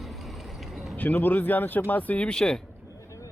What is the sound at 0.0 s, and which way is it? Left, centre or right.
Vehicle, centre.